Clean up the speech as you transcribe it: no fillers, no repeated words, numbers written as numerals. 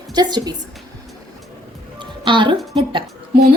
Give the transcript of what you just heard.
Chest piece, 6 മുട്ട, 3.